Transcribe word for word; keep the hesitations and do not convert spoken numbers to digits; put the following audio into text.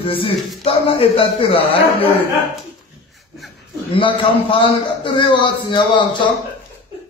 University, tana i ta tirha haleni na khampani ka tirhiwa ka Tshinya Vantshwa.